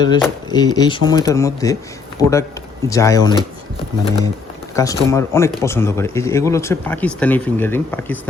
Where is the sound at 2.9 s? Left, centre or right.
Centre.